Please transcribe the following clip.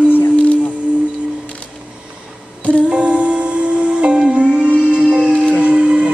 Pra.